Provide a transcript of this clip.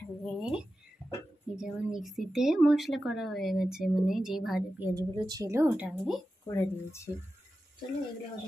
এই যে আমার মিক্সিতে মশলা করা হয়ে গেছে, মানে যেই ভাজা পেঁয়াজগুলো ছিল ওটা আমি করে দিয়েছি। চলো এগুলো।